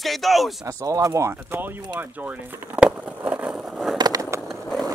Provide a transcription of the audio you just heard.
Skate those! That's all I want. That's all you want, Jordan.